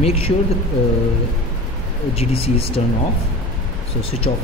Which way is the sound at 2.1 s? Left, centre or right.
Left.